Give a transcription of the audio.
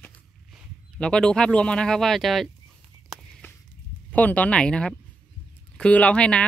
เราก็ดูภาพรวมเอานะครับ ว่าจะ พ่นตอนไหนนะครับ คือเราให้น้